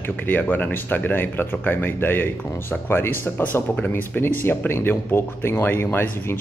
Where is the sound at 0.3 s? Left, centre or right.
Left.